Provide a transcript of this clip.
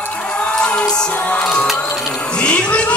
いくぞ。